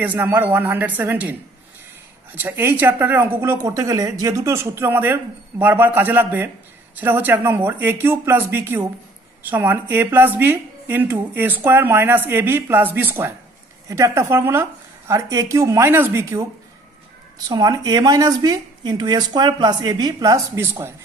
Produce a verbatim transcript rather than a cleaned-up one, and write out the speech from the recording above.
Page number one hundred seventeen. আচ্ছা, এই চ্যাপ্টারের অঙ্কগুলো করতে গেলে যে দুটো সূত্র আমাদের বারবার কাজে লাগবে, সেটা হচ্ছে এক নম্বর, a cube plus b cube সমান a plus b into a square minus a b plus b square, এটা একটা formula. R a cube minus b cube সমান a minus b into a square plus a b plus b square.